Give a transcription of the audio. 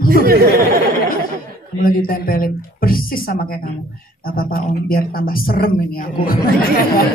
Kamu lagi tempelin persis sama kayak kamu. Gak apa-apa, Om, biar tambah serem ini aku.